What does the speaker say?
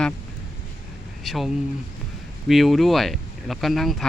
ครับ ชม วิวด้วย แล้วก็นั่งพัก